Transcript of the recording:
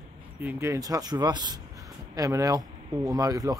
You can get in touch with us, M&L Automotive Lock.